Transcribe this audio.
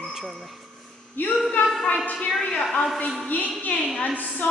You've got criteria of the yin yang on so